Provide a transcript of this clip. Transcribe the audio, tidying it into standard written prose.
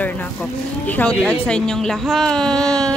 Na ako. Shout out sa inyong lahat.